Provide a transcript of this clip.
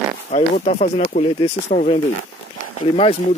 Aí eu vou estar fazendo a colheita aí, vocês estão vendo aí. Ali mais muda.